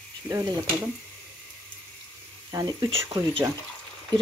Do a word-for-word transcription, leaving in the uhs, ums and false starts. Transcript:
Şimdi öyle yapalım. Yani üç koyacağım.